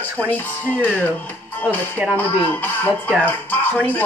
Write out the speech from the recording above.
22. Oh, let's get on the beat. Let's go. 21.